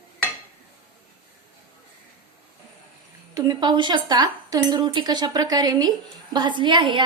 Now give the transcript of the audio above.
तुम्ही पाहू शकता तंदूर रोटी कशा प्रकारे मी भाजली आहे.